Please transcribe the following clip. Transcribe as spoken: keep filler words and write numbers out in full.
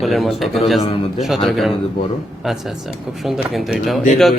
মধ্যে। সতেরো গ্রামের মধ্যে, সতেরো গ্রাম। মধ্যে বড়। আচ্ছা আচ্ছা, খুব সুন্দর কিন্তু এটাও। এটাও।